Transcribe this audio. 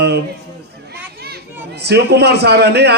Shivakumar sir అని.